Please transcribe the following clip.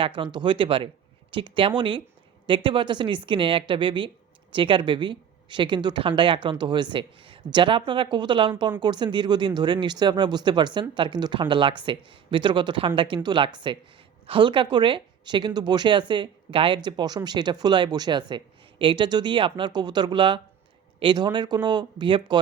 আক্রান্ত হইতে পারে। ঠিক তেমনই দেখতে পাচ্ছেন স্ক্রিনে একটা baby, checker baby, সে কিন্তু ঠান্ডায় আক্রান্ত হয়েছে। যারা আপনারা কবুতর লালন পালন করছেন দীর্ঘদিন ধরে, নিশ্চয়ই আপনারা বুঝতে পারছেন তার কিন্তু ঠান্ডা লাগছে, ভিতরগত ঠান্ডা কিন্তু লাগছে। হালকা করে সে কিন্তু বসে আছে, গায়ের যে পশম সেটা ফুলায় বসে আছে। এইটা যদি আপনার কবুতরগুলা এই ধরনের কোনো বিহেভ করে।